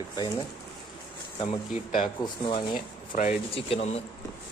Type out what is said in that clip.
ഇന്ന് നമുക്ക് ഈ ടാക്കോസ് എന്ന് വാങ്ങിയ ഫ്രൈഡ് ചിക്കൻ ഒന്ന്.